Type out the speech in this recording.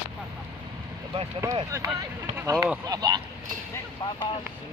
Labas, labas. Oo.